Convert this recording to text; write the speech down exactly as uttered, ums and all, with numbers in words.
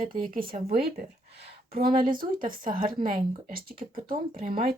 Якийсь вибір, проаналізуйте все гарненько, і аж тільки потім приймайте.